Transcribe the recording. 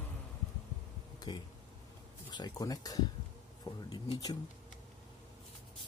Okay, because I connect for the medium.